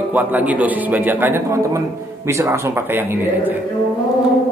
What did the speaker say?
Kuat lagi dosis bajakannya, teman-teman bisa langsung pakai yang ini aja.